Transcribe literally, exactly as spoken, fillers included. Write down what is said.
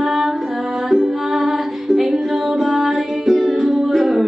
Ain't nobody in the world.